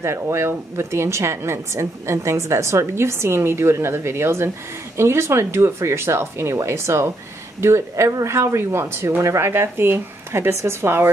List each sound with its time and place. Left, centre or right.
0.0 s speech: right